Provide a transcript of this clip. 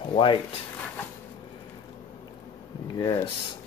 White. Yes.